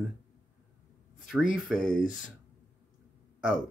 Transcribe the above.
Three-phase out.